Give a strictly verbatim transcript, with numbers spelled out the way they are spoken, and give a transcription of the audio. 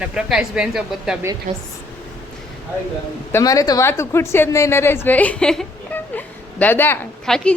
અને પ્રકાશબેન તો બધા બેઠા છે. તમારે તો વાતું ખૂટશે જ નહીં નરેશભાઈ. દાદા થાકી.